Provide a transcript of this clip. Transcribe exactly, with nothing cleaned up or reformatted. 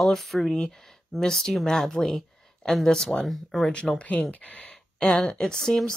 Olive Fruity, Missed You Madly, and this one, Original Pink. And it seems